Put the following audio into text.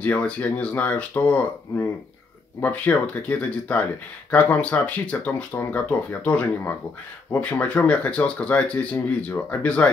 Делать, я не знаю, что вообще вот какие-то детали. Как вам сообщить о том, что он готов, я тоже не могу. В общем, о чем я хотел сказать этим видео. Обязательно.